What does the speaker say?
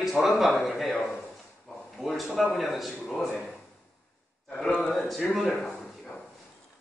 저런 반응을 해요. 막 뭘 쳐다보냐는 식으로. 네. 자, 그러면은 질문을 바꿀게요.